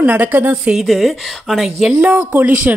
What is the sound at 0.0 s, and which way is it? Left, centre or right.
Speech, right.